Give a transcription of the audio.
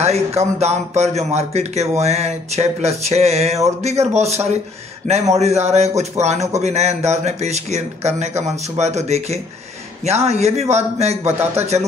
कम दाम पर जो मार्केट के वो हैं 6+6 हैं और दीगर बहुत सारे नए मॉडल्स आ रहे हैं, कुछ पुरानों को भी नए अंदाज में पेश करने का मंसूबा है। तो देखें, यहाँ ये भी बात मैं एक बताता चलूँ।